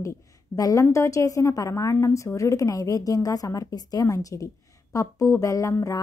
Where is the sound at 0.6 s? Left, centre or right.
Left.